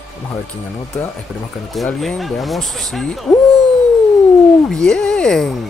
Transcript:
Vamos a ver quién anota. Esperemos que anote alguien. Veamos si... ¡Bien!